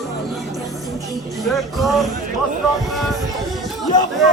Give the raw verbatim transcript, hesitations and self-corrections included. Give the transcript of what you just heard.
Tek kol, baslandı.